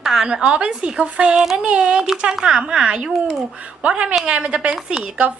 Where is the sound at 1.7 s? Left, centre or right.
Right.